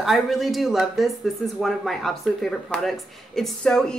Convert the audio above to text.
I really do love this. This is one of my absolute favorite products. It's so